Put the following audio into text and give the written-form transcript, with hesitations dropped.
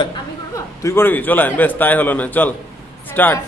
তুই করবি? চল আয়। বেশ, তাই হলো না, চল স্টার্ট।